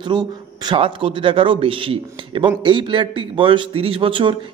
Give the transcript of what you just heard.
Through 7 কোটি টাকারও বেশি। এবং এই প্লেয়ারটির বয়স 30 বছর।